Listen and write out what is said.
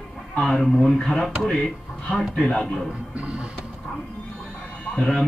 আর মন খারাপ করে হাঁটতে লাগলো।